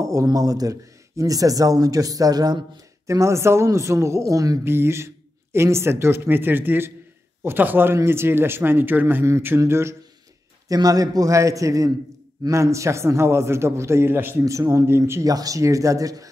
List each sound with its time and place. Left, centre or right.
0.0 s speech: right
3.1 s a man's voice: right
4.6 s a man's voice: right
10.7 s a man's voice: right
14.4 s a man's voice: right
15.2 s speech: right